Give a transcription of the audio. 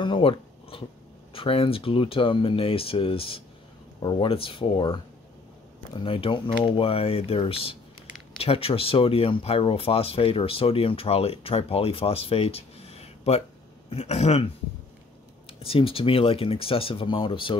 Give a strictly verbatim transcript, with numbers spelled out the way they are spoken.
Don't know what transglutaminase is or what it's for, and I don't know why there's tetrasodium pyrophosphate or sodium tripolyphosphate, but it seems to me like an excessive amount of sodium.